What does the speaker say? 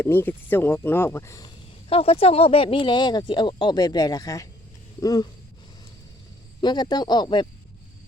นี้ก็ส่งออกนอก เขาก็ส่งออกแบบนี้แหละ เขาสิเอาออกแบบใดล่ะคะ มันก็ต้องออกแบบ